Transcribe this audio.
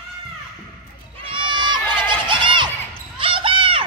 Get it, get it, get it! Over!